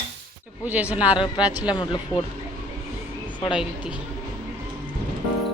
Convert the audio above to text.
पूजेचं नारळ प्राचीला म्हटलं फोड, फोडायला ती.